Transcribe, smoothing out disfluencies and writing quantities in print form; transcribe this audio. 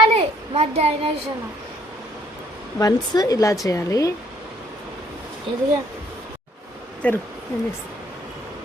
మరి డైనోషన్. వన్స్ ఇలా చేయాలి. ఎదిగా. తెరు, నేను చేస్తా.